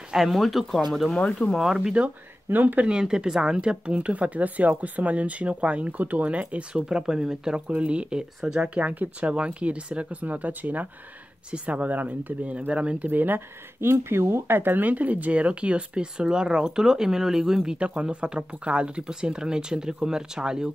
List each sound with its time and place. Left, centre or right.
0.1 s speech: centre
1.6 s speech: centre
2.5 s speech: right
3.0 s speech: centre; by 6.6 s right
6.7 s speech: right
7.6 s speech: right
10.2 s speech: right
13.1 s speech: right
13.7 s speech: right; by 17.7 s centre
17.7 s speech: right
19.0 s speech: centre